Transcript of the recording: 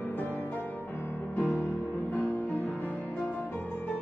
(no speech)